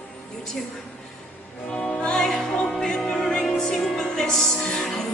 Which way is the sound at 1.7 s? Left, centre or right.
Centre.